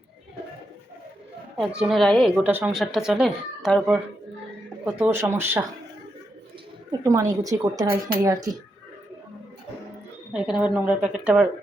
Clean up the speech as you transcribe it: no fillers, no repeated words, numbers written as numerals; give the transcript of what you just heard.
একজনের আয়ে গোটা সংসারটা চলে, তার উপর কত সমস্যা, একটু মানিয়ে গুছিয়ে করতে হয় এই আর কি। এখানে আবার নোংরার প্যাকেটটা আবার।